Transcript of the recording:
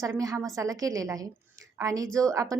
मी हा मसाला केलेला आहे. आणि जो आपण